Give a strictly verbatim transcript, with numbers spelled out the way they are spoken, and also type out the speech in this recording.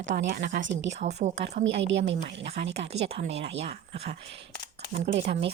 ตอนเนี้ยนะคะ สิ่งที่เขาโฟกัสเขามีไอเดียใหม่ๆนะคะ ในการที่จะทำหลายๆอย่างนะคะ มันก็เลยทำให้